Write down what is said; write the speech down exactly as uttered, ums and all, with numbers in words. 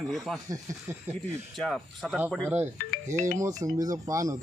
हे पान किती चार सात आठ पटी. हा फरक हे मोसंबीचं पान होतं.